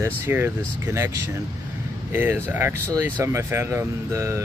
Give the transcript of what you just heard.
This here, this connection, is actually something I found on the